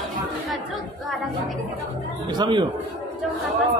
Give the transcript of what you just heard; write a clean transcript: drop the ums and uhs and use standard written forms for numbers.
Ka juk ka dang exam. Exam ïa? Jong ka class